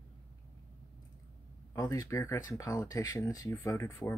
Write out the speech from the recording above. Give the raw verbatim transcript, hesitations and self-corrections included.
All these bureaucrats and politicians you voted for.